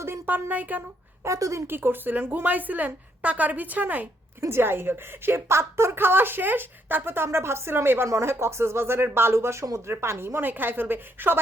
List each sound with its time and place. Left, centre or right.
0.3 s a woman's voice: right
1.2 s speech: right
1.6 s a woman's voice: right
4.4 s a woman's voice: right